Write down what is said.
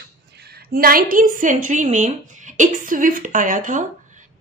19th century में एक Swift आया था।